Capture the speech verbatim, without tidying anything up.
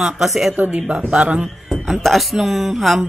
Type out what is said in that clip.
Kasi ito, di ba, parang ang taas nung.